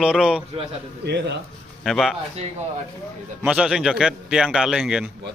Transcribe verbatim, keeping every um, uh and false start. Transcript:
Loro. Iya toh. Ya, Pak. Masa sing joget tiang kalih nggih.